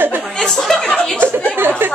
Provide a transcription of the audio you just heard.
It's like an inch thick.